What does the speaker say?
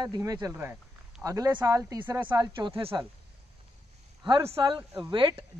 है, धीमे चल रहा है। अगले साल, तीसरे साल, चौथे साल, हर साल वेट।